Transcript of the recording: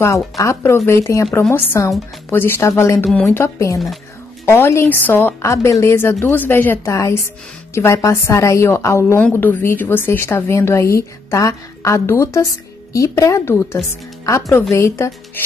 Pessoal, aproveitem a promoção, pois está valendo muito a pena. Olhem só a beleza dos vegetais que vai passar aí, ó, ao longo do vídeo, você está vendo aí, tá? Adultas e pré-adultas. Aproveita.